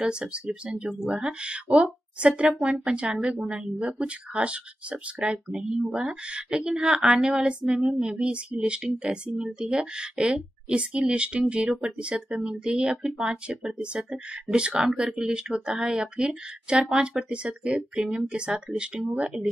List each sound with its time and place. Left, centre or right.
0.0 s a woman's voice: centre
5.3 s a woman's voice: centre